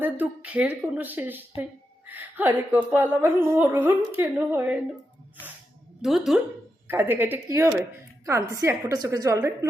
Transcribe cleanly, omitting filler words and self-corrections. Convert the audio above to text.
দুঃখের কোনো শেষ নেই। আরে কপাল, আমার মরণ কেন হয় না? দূর দূর, কাঁদে কাটে কি হবে? কাঁদতেছি, এক ফোঁটা চোখে জল নেই।